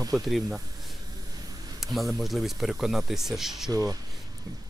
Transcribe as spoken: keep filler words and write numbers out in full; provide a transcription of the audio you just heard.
Потрібна. Мали можливість переконатися, що